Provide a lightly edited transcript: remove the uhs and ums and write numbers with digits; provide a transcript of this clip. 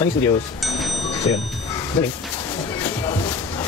Money Studios. So yun. Galing.